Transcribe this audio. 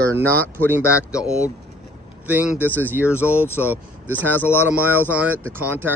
Are not putting back the old thing. This is years old, so this has a lot of miles on it. The contact